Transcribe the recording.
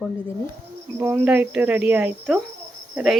ಕೊಂಡಿದ್ದೀನಿ. ಬೋಂಡ ಹಿಟ್ಟು ರೆಡಿ ಆಯಿತು. ರೈಸ್.